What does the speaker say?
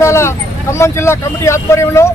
ఖమ్మం జిల్లా కమిటీ ఆధ్వర్యంలో.